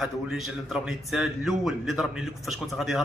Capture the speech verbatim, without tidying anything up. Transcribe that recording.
هو اللي جا اللي ضربني الثاني الأول اللي ضربني اللي فاش كنت غادي.